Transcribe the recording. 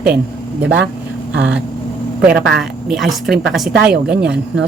'Di ba? At pwera pa, may ice cream pa kasi tayo, ganyan, no?